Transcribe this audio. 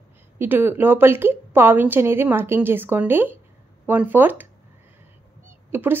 ఇటు లోపలికి పావించ్ అనేది మార్కింగ్ చేసుకోండి, 1/4. ఇప్పుడు